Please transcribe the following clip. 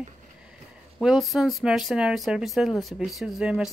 Wilson's Mercenary Services, los servicios de